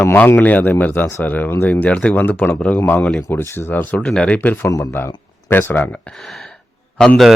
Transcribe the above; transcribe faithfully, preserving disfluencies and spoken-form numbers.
மாங்கல்யம் அதே மாதிரி தான் சார். வந்து இந்த இடத்துக்கு வந்து போன பிறகு மாங்கல்யம் கூடிச்சு சார் சொல்லிட்டு நிறைய பேர் ஃபோன் பண்ணுறாங்க, பேசுகிறாங்க. அந்த.